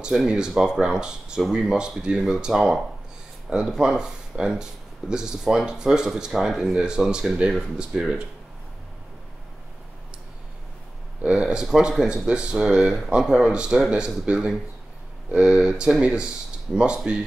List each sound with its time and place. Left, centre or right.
0.3 s speech: centre
11.2 s speech: centre